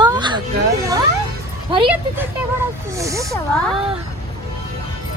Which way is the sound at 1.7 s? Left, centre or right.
Centre.